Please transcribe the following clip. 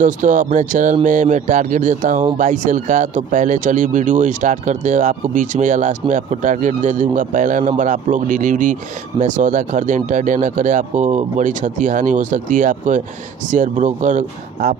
दोस्तों अपने चैनल में मैं टारगेट देता हूं बाई सेल का। तो पहले चलिए वीडियो स्टार्ट करते हैं। आपको बीच में या लास्ट में आपको टारगेट दे दूंगा। पहला नंबर, आप लोग डिलीवरी में सौदा खरीदे, इंटरडे ना करें, आपको बड़ी क्षति हानि हो सकती है। आपको शेयर ब्रोकर आप।